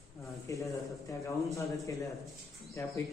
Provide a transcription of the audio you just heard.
केल्या जातात, त्या गाऊन सादर केल्या जातात. त्यापैकी.